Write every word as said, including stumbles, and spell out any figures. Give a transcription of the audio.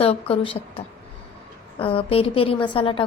सर्व करू शकता. पेरी पेरी मसाला टाकून.